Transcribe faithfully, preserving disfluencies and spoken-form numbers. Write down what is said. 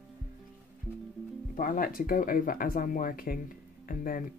But I like to go over as I'm working and then